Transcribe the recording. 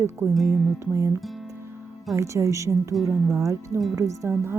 Koymayı unutmayın. Ayça Ayşin Turan ve Alp Navruz'dan.